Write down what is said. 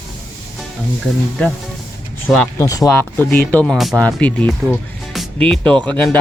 Ang ganda. Swakto-swakto dito mga papi, dito. Dito, kaganda.